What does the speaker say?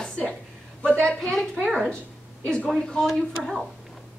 Sick. But that panicked parent is going to call you for help.